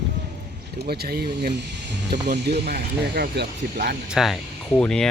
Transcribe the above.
ถือว่าใช้เงินจำนวนเยอะมากเนี่ยก็เกือบ10 ล้าน ใช่ คู่นี้